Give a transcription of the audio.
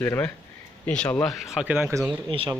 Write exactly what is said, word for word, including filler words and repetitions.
İnşallah hak eden kazanır. İnşallah.